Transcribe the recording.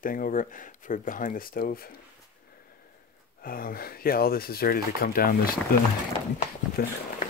Thing over it for behind the stove. Yeah, all this is ready to come down. The